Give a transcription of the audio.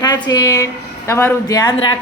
છે, તમારું ધ્યાન રાખ.